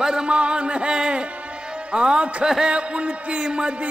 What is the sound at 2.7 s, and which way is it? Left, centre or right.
Music, right.